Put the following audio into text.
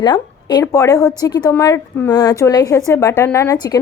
এরপরে হচ্ছে কি তোমার চলে এসেছে বাটার নান আর চিকেন।